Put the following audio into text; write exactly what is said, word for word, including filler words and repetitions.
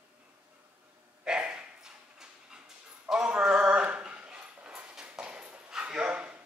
Back. Over. Heel.